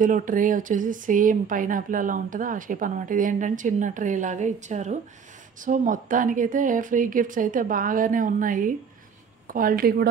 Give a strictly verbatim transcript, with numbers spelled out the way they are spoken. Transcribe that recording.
ఇందులో ట్రే వచ్చేసి same pineapple ఎలా ఉంటుందో ఆ షేప్ అనమాట. ఇదేంటంటే చిన్న ట్రే లాగా ఇచ్చారు. సో మొత్తానికైతే ఫ్రీ గిఫ్ట్స్ అయితే బాగానే ఉన్నాయి, క్వాలిటీ కూడా.